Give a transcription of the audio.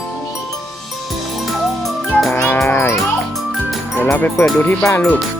ไป เดี๋ยวเราไปเปิดดูที่บ้านลูก